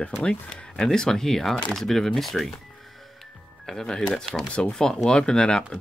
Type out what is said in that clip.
Definitely. And this one here is a bit of a mystery. I don't know who that's from. So we'll open that up and